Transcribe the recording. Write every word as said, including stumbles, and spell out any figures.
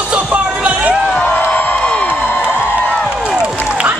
So far, everybody?